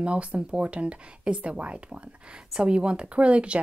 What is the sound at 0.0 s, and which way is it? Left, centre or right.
Speech, right.